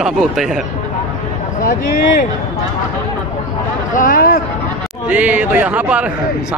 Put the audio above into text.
काम होते हैं जी। तो यहाँ पर।